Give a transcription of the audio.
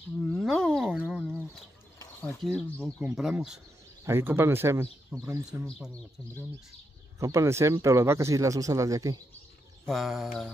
No, no, no. Aquí compramos. Ahí compran el semen. Compramos semen para los embriones. Compran el semen, pero las vacas sí las usan las de aquí. Para.